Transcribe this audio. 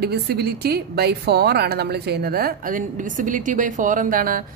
Divisibility by 4 ആണ് നമ്മൾ ചെയ്യുന്നത്. അതിന് ഡിവിസിബിലിറ്റി ബൈ 4 എന്താണ്?